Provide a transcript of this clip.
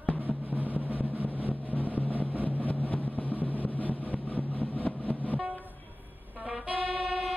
(no speech)